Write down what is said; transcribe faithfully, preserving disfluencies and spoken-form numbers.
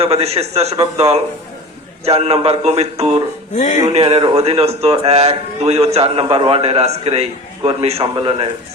জাতীয়তাবাদী স্বেচ্ছাসেবক দল চার নম্বর গোমিদপুর ইউনিয়নের অধীনস্থ এক, দুই ও চার নম্বর ওয়ার্ডের আজকের এই কর্মী সম্মেলনে।